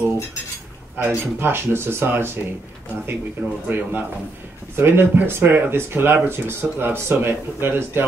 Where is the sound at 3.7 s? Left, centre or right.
Right.